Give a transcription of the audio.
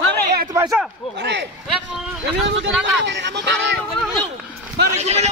Pare, ito pa isa. Pare! Galingan mo, galingan mo. Pare, gumalaw.